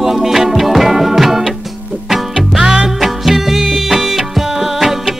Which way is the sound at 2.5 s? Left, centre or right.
Centre.